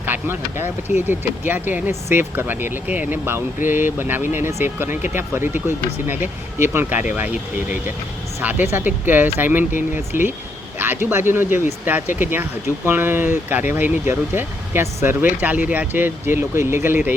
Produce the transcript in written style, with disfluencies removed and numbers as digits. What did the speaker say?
કાટમાળ હટાવ્યા પછી એ જે જગ્યા છે એને સેફ કરવાની, એટલે કે એને બાઉન્ડ્રી બનાવીને એને સેફ કરવાની કે ત્યાં ફરીથી કોઈ ઘૂસી ના જાય, એ પણ કાર્યવાહી થઈ રહી છે. સાથે સાથે સાયમલ્ટેનિયસલી આજુબાજુનો જે વિસ્તાર છે કે જ્યાં હજુ પણ કાર્યવાહીની જરૂર છે, ત્યાં સર્વે ચાલી રહ્યા છે. જે લોકો ઇલીગલી રહી